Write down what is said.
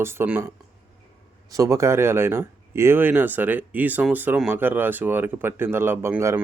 వస్తున్న శుభకార్యాలైనా ఏవైనా సరే ఈ సంవత్సరం మకర రాశి వారికి పట్టిందల్లా బంగారం.